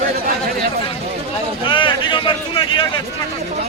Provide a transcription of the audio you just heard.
Digambar चुना.